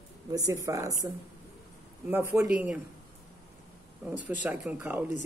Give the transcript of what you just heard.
Você faça uma folhinha. Vamos puxar aqui um caule.